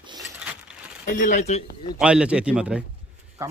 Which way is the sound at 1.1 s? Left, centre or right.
Left.